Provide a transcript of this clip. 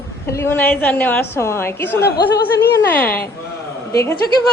লিওনাইজার নেওয়ার সময় কি সুন্দর বসে বসে নিয়ে নেয়, দেখেছো কি?